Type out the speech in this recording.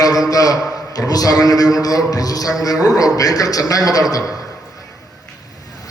ಆದಂಥ ಪ್ರಭು ಸಾರಂಗದೇವ ಮಠದ ಪ್ರಭು ಸಾರಂಗದೇವರು ಅವ್ರು ಭಯಂಕರ ಚೆನ್ನಾಗಿ ಮಾತಾಡ್ತಾರೆ.